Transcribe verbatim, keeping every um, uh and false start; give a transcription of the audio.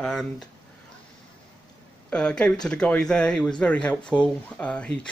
And uh, gave it to the guy there. He was very helpful. Uh, he